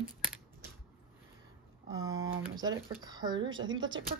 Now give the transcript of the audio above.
Is that it for Carter's? I think that's it for